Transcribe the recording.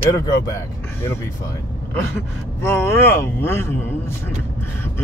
It'll grow back. It'll be fine. Bro, we're not lizards.